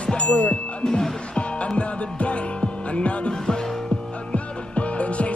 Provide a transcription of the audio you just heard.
Where? Another day, another breath.